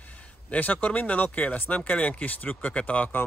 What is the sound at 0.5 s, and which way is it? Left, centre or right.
Speech, left.